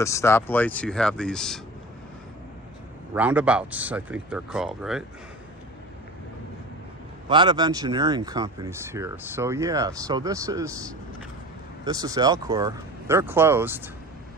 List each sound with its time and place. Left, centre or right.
0.0 s speech: centre
3.2 s speech: centre
7.2 s speech: centre
11.8 s speech: centre